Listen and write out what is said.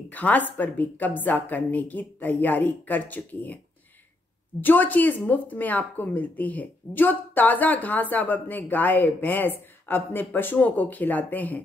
घास पर भी कब्जा करने की तैयारी कर चुकी है। जो चीज मुफ्त में आपको मिलती है, जो ताजा घास आप अपने गाय भैंस अपने पशुओं को खिलाते हैं,